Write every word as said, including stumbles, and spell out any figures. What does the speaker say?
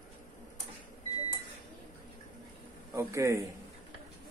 Oke.